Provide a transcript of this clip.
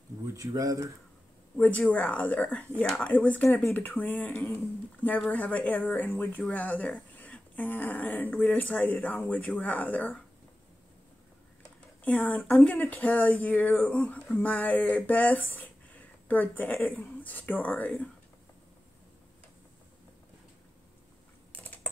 Would you rather? Would You Rather. Yeah, it was going to be between Never Have I Ever and Would You Rather. And we decided on Would You Rather. And I'm going to tell you my best birthday story.